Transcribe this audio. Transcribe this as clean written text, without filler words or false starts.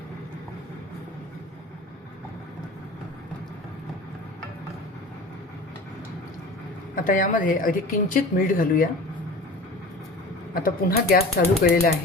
आता यामध्ये अगदी किंचित मीठ घालूया. आता पुन्हा गॅस चालू केलेला आहे.